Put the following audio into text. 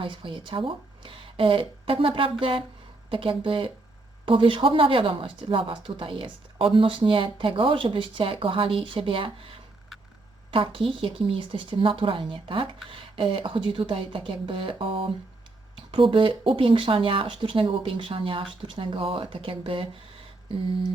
Swoje ciało. Tak naprawdę, tak jakby powierzchowna wiadomość dla Was tutaj jest odnośnie tego, żebyście kochali siebie takich, jakimi jesteście naturalnie, tak? Chodzi tutaj tak jakby o próby upiększania, sztucznego upiększania, sztucznego tak jakby.